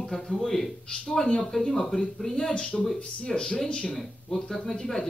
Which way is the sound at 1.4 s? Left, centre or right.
Centre.